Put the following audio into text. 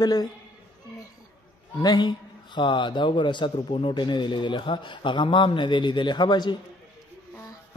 نه. ښه، دا وګوره، 7 روپو نوټ یې نه دی لیدلی. ښه، هغه ما هم نه دی لیدلی. ښه بچي.